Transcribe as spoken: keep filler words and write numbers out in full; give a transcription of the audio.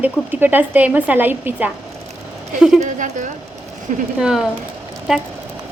खूप तिखट असते मसाला इप्पीचा. जातो. हं. टाक.